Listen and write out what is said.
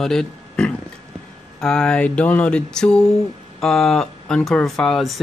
I downloaded two Unc0ver files.